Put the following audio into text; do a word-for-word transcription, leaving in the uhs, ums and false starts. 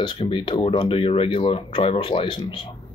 This can be towed under your regular driver's license.